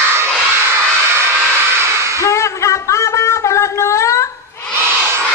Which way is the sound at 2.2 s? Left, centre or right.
Left.